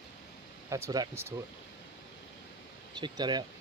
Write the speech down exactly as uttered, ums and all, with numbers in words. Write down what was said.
That's what happens to it. Check that out.